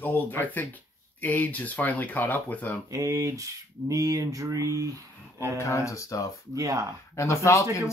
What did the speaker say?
Old, I think age has finally caught up with him. Age, knee injury. All kinds of stuff. Yeah. And the Falcons.